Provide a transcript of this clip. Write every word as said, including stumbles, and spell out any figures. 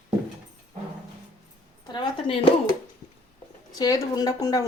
తర్వాత నేను చేదు ఉండకుండా.